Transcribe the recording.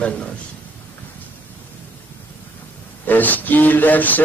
Εσκύλευσε.